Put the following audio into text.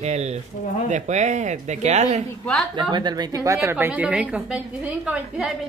Después de qué hace? 24. Después del 24 al 25. 25, 26,